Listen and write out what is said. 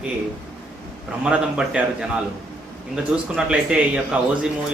బ్రహ్మరథం పట్టారు జనాలు. ఇంకా చూసుకున్నట్లయితే ఈ యొక్క ఓజీ మూవీ.